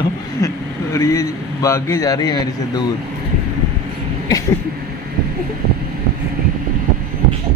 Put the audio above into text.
और ये भागे जा रही है मेरे से दूर।